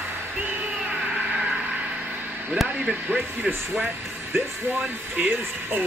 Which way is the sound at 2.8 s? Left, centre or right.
Right.